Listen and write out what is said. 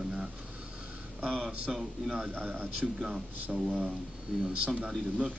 Whatnot. So, you know, I chew gum. So, you know, it's something I need to look